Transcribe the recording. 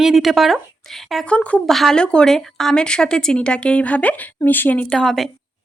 দিতে পারো। এখন খুব ভালো করে আমের সাথে চিনিটাকে এইভাবে মিশিয়ে নিতে হবে।